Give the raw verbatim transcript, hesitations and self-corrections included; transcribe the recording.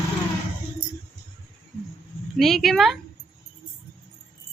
నీకేమా?